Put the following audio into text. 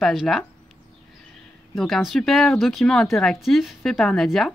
Page-là. Donc un super document interactif fait par Nadia.